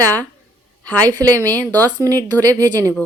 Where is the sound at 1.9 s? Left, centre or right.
Centre.